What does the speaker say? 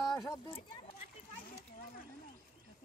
সব।